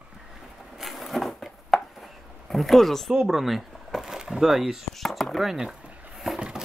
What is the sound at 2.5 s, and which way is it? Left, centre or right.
Speech, centre.